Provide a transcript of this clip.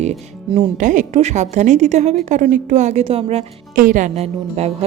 নুনটা একটু সাবধানেই দিতে হবে, কারণ একটু আগে তো আমরা এই রান্নায় নুন ব্যবহার